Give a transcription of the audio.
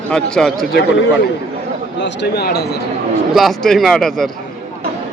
আচ্ছা আচ্ছা, যে কোনো পার্টি। লাস্ট টাইমে 8,000। Last time 8,000।